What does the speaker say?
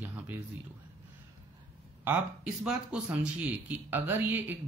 यहाँ पे 0 है। आप इस बात को समझिए कि अगर ये एक